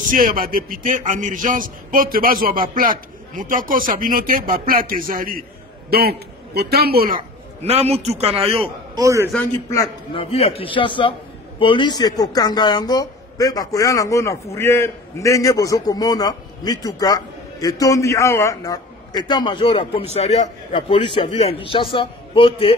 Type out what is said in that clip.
Ya badéputé en urgence mpo te bazwa baplaque. Moto akosa bino te, baplaque ezali. Donc kotambola na mutuka na yo oyo ezangi plaque na ville ya Kinshasa, polisi ekokanga yango mpe bakoya nango na fourrière. Ndenge bozokomona mituka etondi awa na état major ya commissariat ya polisi ya ville ya Kinshasa mpo te.